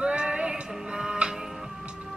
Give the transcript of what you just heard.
Break the mind.